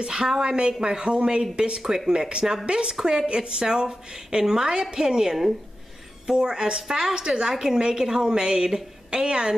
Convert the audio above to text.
Is how I make my homemade Bisquick mix. Now, Bisquick itself, in my opinion, for as fast as I can make it homemade and